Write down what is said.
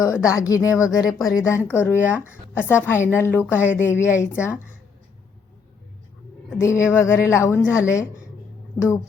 दागिने वगैरे परिधान करूया. असा फायनल लुक आहे देवी आईचा. दिवे वगैरे लावून झाले, धूप.